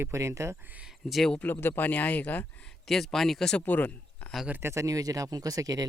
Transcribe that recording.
पर्यंत जे उपलब्ध पाणी आहे का तेच पाणी कसं पुरण अगर त्याचं नियोजन आपण कसं केलेलं.